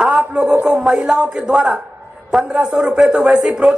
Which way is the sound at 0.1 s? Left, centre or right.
Right.